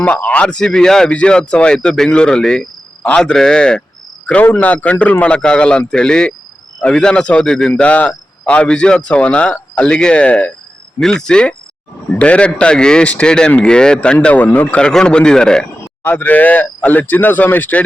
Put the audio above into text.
ನಮ್ಮ RCBಯ ವಿಜಯೋತ್ಸವ ಇತ್ತು ಬೆಂಗಳೂರಲ್ಲಿ. ಆದ್ರೆ ಕ್ರೌಡ್ನ ಕಂಟ್ರೋಲ್ ಮಾಡೋಕ್ಕಾಗಲ್ಲ ಅಂತೇಳಿ ವಿಧಾನಸೌಧದಿಂದ ಆ ವಿಜಯೋತ್ಸವನ ಅಲ್ಲಿಗೆ ನಿಲ್ಲಿಸಿ ಡೈರೆಕ್ಟ್ ಆಗಿ ಸ್ಟೇಡಿಯಂಗೆ ತಂಡವನ್ನು ಕರ್ಕೊಂಡು ಬಂದಿದ್ದಾರೆ. ಆದ್ರೆ ಅಲ್ಲಿ ಚಿನ್ನಸ್ವಾಮಿ ಸ್ಟೇಡಿಯಂ.